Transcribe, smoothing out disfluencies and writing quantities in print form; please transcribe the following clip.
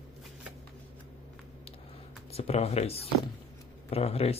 Це про агресію. Про агресію.